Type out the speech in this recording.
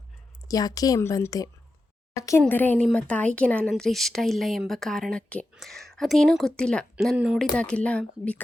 ಯಾಕೆ ಎಂಬಂತೆ. ಯಾಕೆಂದರೆ ನಿಮ್ಮ ತಾಯಿಗೆ ನಾನಂದರೆ ಇಷ್ಟ ಇಲ್ಲ ಎಂಬ ಕಾರಣಕ್ಕೆ. ಅದೇನೋ ಗೊತ್ತಿಲ್ಲ, ನನ್ನ ನೋಡಿದಾಗೆಲ್ಲ.